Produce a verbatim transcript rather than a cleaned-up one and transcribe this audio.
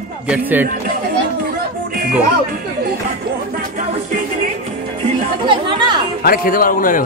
Get set go. আরে খেতে পারবো না রে।